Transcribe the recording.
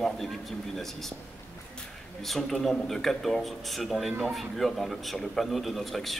Des victimes du nazisme. Ils sont au nombre de 14, ceux dont les noms figurent sur le panneau de notre action.